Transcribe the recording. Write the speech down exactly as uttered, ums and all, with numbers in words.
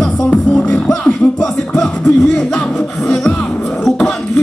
Ça sent le faux départ, je veux pas m'éparpiller, l'amour c'est rare, faut pas le griller.